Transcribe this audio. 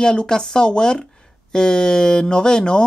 Lucas Sauer, noveno.